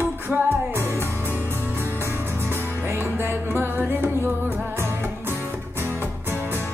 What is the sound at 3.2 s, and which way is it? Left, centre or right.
Music, right.